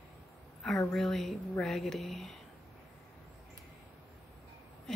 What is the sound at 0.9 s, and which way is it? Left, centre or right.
A woman's voice, centre.